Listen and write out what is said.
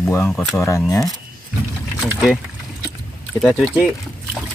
Buang kotorannya. Oke, kita cuci.